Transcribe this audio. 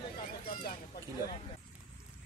Kilo.